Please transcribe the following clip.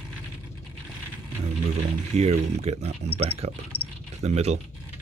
We'll move along here, we'll get that one back up to the middle.